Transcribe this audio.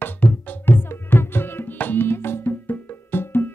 Sok aringgis.